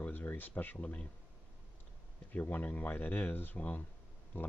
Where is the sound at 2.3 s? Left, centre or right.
Left.